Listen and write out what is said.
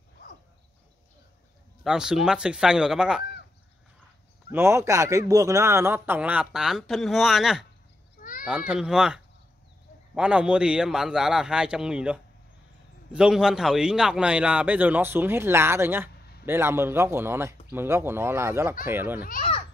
Đang sưng mắt sưng xanh rồi các bác ạ. Nó cả cái buộc nó tổng là tán thân hoa nhá. Tán thân hoa. Bác nào mua thì em bán giá là 200.000 thôi. Dông hoàn thảo ý ngọc này là bây giờ nó xuống hết lá rồi nhá. Đây là mầm gốc của nó này. Mầm gốc của nó là rất là khỏe luôn này.